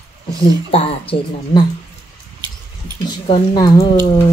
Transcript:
Hli tas ces los nag, tsis koj nag.